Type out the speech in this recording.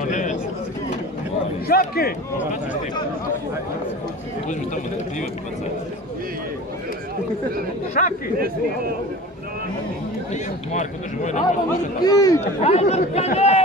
Šake! Uzmi tamo detektive pa bacaj. Šake! Marko, drži moj nemoj. Ajmo, Mrki! Ajmo, Mrkane!